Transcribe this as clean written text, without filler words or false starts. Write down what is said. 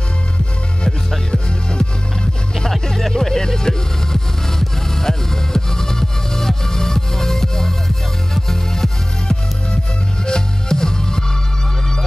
Er du seriøs, liksom? Nei, det er jo helt tull. Helvete.